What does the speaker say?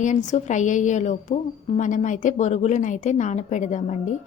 Onions fry అయ్యేలోపు మనమైతే బొరుగులను అయితే నానపెడదామండి.